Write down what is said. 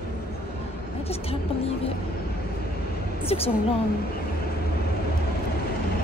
I just can't believe it. It took so long.